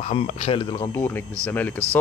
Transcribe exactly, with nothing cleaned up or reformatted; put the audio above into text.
محمد خالد الغندور نجم الزمالك السابق.